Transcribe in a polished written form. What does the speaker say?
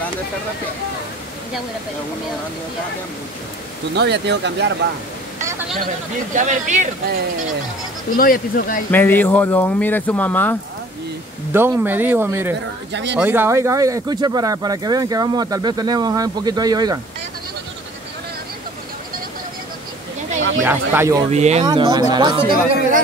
Ya voy a pedir comida. Tu novia te dijo cambiar, va. Ya vertir. Tu novia te hizo caer. Me dijo Don, mire su mamá. Don me dijo, mire. Oiga, oiga, oiga, escuche para que vean que vamos a, tal vez tenemos un poquito ahí, oiga. Ya está lloviendo.